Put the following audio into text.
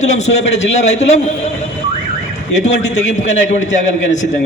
రైతులం, సూర్యాపేట జిల్లా రైతులం ఎటువంటి తెగింపుకైనా ఎటువంటి త్యాగానికైనా సిద్ధంగా.